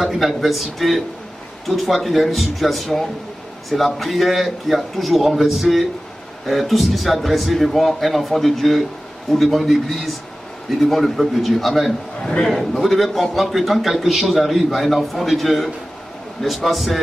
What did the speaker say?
Une adversité, toutefois qu'il y a une situation, c'est la prière qui a toujours renversé tout ce qui s'est adressé devant un enfant de Dieu ou devant une église et devant le peuple de Dieu. Amen. Amen. Donc vous devez comprendre que quand quelque chose arrive à un enfant de Dieu, n'est-ce pas, c'est